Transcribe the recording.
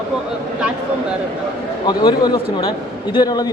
അപ്പോൾ പ്ലാറ്റ്ഫോം വേറെ ഉണ്ടാവും. ഓക്കെ, ഒരു ക്വസ്റ്റ്യൻ കൂടെ. ഇതുവരെയുള്ള.